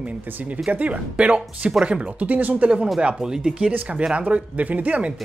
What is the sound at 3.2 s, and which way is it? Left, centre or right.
Speech, centre.